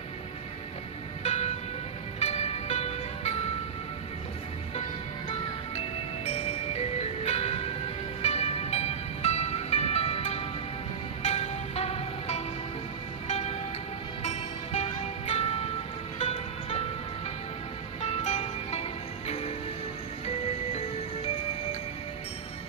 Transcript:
(no speech)